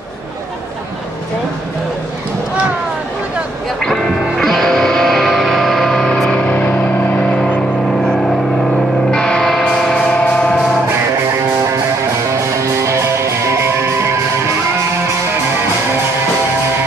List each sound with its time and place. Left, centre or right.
3.8 s music: centre
6.4 s vehicle: left
9.1 s music: centre
10.1 s music: centre
12.3 s music: right